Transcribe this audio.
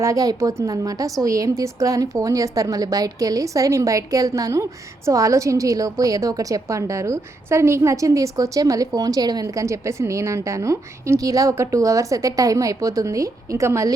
అలాగే అయిపోతుంది అనమాట. సో ఏం తీసుకురా అని ఫోన్ చేస్తారు మళ్ళీ బయటికి వెళ్ళి. సరే నేను బయటికి వెళ్తున్నాను, సో ఆలోచించి ఈలోపు ఏదో ఒకటి చెప్పు అంటారు. సరే నీకు నచ్చింది తీసుకొచ్చే, మళ్ళీ ఫోన్ చేయడం ఎందుకని చెప్పేసి నేను అంటాను. ఇంక ఇలా ఒక 2 అవర్స్ అయితే టైం అయిపోతుంది. ఇంకా మళ్ళీ.